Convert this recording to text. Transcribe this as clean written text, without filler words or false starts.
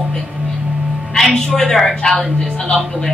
Open to it. I'm sure there are challenges along the way.